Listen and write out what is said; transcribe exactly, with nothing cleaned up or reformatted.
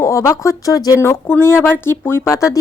অবাক হচ্ছ যে নখকুনি আবার কি পুঁই পাতা দিয়ে।